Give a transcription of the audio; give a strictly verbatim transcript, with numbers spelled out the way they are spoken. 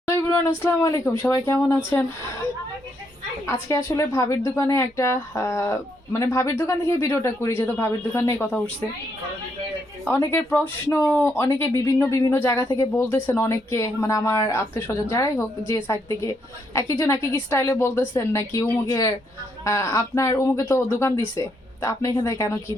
Everyone, আসসালামু আলাইকুম। সবাই কেমন আছেন? আজকে আসলে ভাবির দোকানে একটা মানে ভাবির দোকান থেকে ভিডিওটা করি, যেহেতু ভাবির দোকানে কথা উঠছে। অনেকের প্রশ্ন, অনেকে বিভিন্ন বিভিন্ন জায়গা থেকে বলতেছেন, অনেককে মানে আমার আত্মীয় স্বজন যারাই হোক, যে সাইড থেকে এক একজন এক এক স্টাইলে বলতেছেন নাকি উমুকের আপনার উমুকে তো দোকান দিছে, তা আপনি এখান থেকে কেন কিনেন?